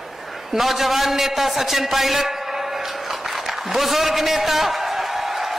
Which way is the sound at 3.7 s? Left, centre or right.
Centre.